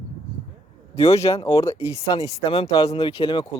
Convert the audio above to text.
Diyojen orada ihsan istemem tarzında bir kelime kullanıyor.